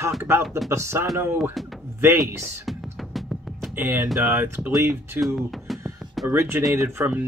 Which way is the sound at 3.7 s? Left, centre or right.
Right.